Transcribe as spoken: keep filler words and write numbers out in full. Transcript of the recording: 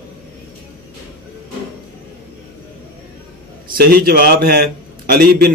सही जवाब है अली बिन।